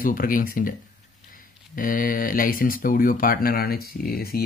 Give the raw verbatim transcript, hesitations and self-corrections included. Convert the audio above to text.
Super കിങ്സിന്റെ licensed audio പാർട്ട്ണറാണ് C.